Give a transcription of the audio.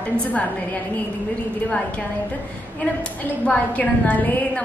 പറഞ്ഞു തരിക, അല്ലെങ്കിൽ ഏതെങ്കിലും രീതിയിൽ വായിക്കാനായിട്ട് ഇങ്ങനെ ലൈക്ക് വായിക്കണം എന്നാലേ.